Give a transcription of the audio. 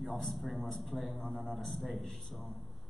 The Offspring was playing on another stage. So.